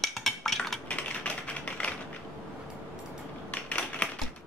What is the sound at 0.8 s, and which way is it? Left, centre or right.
Typing, left.